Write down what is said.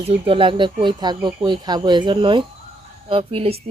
যুদ্ধ লাগলে কই থাকবো কই খাবো, এজন্যই। তো ফিলিস্তিন।